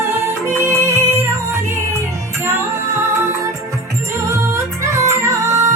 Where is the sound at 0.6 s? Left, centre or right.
Right.